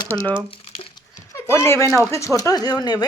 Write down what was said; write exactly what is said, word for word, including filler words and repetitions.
হলো। ও নেবে না, ওকে ছোট যে ও নেবে।